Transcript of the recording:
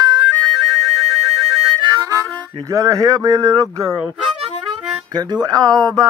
You gotta help me, little girl. Can't do it all by